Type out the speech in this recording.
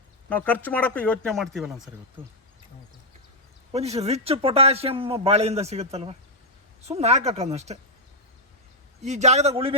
ನಾವು ಖರ್ಚು ಮಾಡೋಕ್ಕೂ ಯೋಚನೆ ಮಾಡ್ತೀವಲ್ಲ ಸರ್ ಇವತ್ತು. ಒಂದಿಷ್ಟು ರಿಚ್ ಪೊಟ್ಯಾಷಿಯಮ್ ಬಾಳೆಯಿಂದ ಸಿಗುತ್ತಲ್ವ, ಸುಮ್ಮನೆ ಹಾಕಕ್ಕನ್ನಷ್ಟೇ. ಈ ಜಾಗದಾಗ ಉಳಿಮೆ.